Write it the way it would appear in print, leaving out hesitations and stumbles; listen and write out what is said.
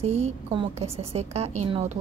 Así como que se seca y no dura.